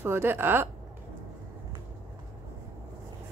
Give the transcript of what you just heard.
Fold it up.